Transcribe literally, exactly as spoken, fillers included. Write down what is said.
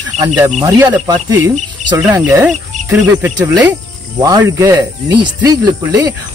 அந்த மரியாதை பார்த்து சொல்றாங்க, கிருபை பெற்றவளே வாழ்க, நீ ஸ்திரீகளுக்குள்ளே.